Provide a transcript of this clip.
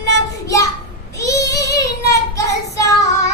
يأتينك.